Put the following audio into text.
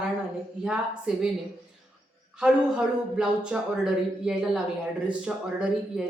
कारणाने, ह्या सेवेने हळूहळू ब्लाऊजच्या ऑर्डरी यायला लागल्या, ड्रेसच्या ऑर्डरी यायला.